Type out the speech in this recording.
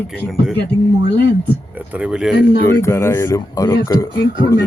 ഉണ്ട്. Getting more land. എത്ര വലിയ ജോലിക്കാരായാലും അവരൊക്കെ കൂടുതൽ.